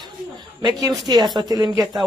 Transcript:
Mek him stay so till him get a